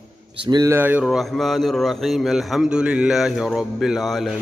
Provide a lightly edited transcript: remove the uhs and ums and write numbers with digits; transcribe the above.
بسم الله الرحمن الرحيم. الحمد لله رب العالمين.